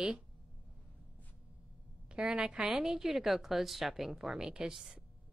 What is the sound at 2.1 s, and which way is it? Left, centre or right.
A woman's voice, centre.